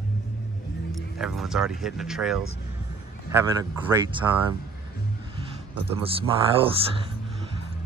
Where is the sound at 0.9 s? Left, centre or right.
Centre.